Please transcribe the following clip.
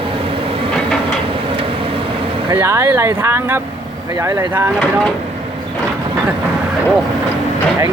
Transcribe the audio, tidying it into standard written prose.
ขยายไหลทางครับ ขยายไหลทางครับพี่น้อง โอ้ แข็ง